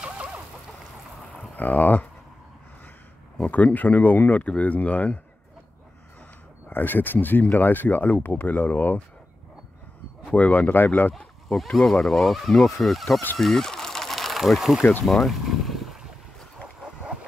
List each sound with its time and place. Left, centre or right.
0.0 s chicken: right
1.6 s speech: left
3.3 s speech: left
6.7 s speech: left
10.3 s speech: left
11.1 s speech: centre
13.4 s a sound: centre
14.8 s speech: left
15.0 s boat: centre
16.3 s dog: centre